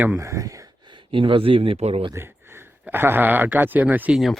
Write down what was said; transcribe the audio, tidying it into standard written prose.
Інвазивні породи. А акація насінням.